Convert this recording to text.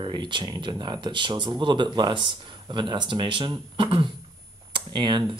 Change in that that shows a little bit less of an estimation. And